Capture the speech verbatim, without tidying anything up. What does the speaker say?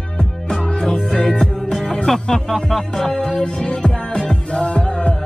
Don't say too many words, she kinda.